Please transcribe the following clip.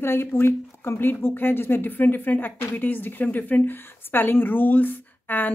तरह ये पूरी कंप्लीट बुक है जिसमें different different activities, different different spelling rules and